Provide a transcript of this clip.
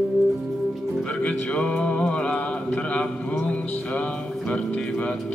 Bergejolak terapung seperti batu.